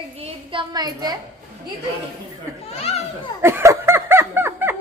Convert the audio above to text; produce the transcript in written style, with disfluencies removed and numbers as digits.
గీతకమ్మ అయితే గీత.